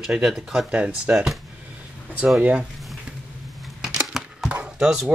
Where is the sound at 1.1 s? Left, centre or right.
Centre.